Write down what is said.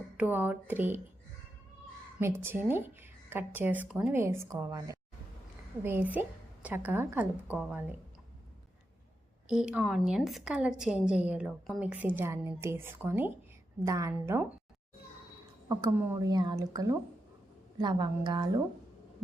2 or 3 మిర్చిని cut చేసుకొని వేసుకోవాలి. వేసి చక్కగా కలుపుకోవాలి. ఈ onions colour change అయ్యేలోపు మిక్సీ జార్ని తీసుకొని దానిలో ఒక 3 యాలకులు, లవంగాలు.